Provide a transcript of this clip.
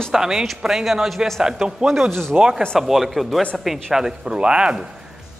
Justamente para enganar o adversário. Então, quando eu desloco essa bola, que eu dou essa penteada aqui para o lado,